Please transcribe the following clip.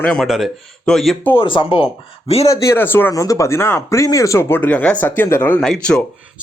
பண்ணவே மாட்டார். ஸோ எப்போ ஒரு சம்பவம், வீரதீர சூரன் வந்து பார்த்தீங்கன்னா ப்ரீமியர் ஷோ போட்டிருக்காங்க சத்யம் தேட்டரில் நைட் ஷோ.